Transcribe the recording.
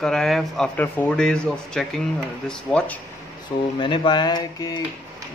करा है after 4 days of checking this watch. So मैंने पाया है कि